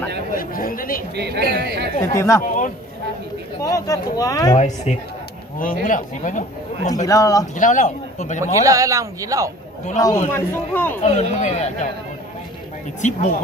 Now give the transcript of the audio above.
เต็มๆ เนาะ 110 เออ แล้ว ไป กินเหล้าแล้ว กินเหล้าแล้ว มันกินเหล้า ไอ้ลังมันกินเหล้า ตัวเรา มันสู้ห้อง เอาเงินไม่ไปเจ้า อีก 10 โบก